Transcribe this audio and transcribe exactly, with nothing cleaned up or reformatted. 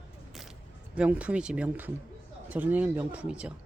명품이지, 명품. 저런 애는 명품이죠.